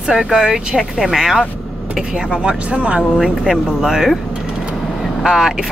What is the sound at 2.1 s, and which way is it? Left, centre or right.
Speech, right.